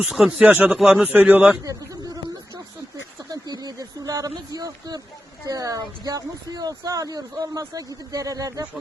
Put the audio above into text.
Sıkıntısı yaşadıklarını söylüyorlar. Bizim durumumuz çok sıkıntılıdır. Sularımız yoktur. Yağmur suyu olsa alıyoruz. Olmasa gidip derelerde.